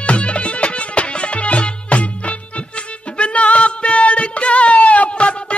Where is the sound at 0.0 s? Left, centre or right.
Left.